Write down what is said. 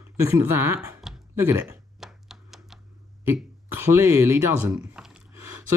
Looking at that, look at it. It clearly doesn't. So